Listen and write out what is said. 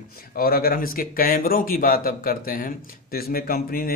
और अगर हम इसके कैमरों की बात अब करते हैं तो इसमें कंपनी ने